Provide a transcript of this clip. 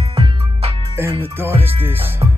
And the thought is this.